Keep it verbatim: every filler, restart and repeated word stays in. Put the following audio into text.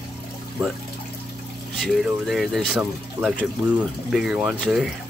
But see right over there, there's some electric blue, bigger ones there.